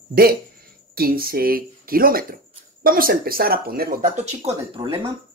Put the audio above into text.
De 15 kilómetros. Vamos a empezar a poner los datos, chicos, del problema.